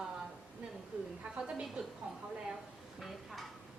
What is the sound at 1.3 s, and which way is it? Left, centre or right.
Speech, centre.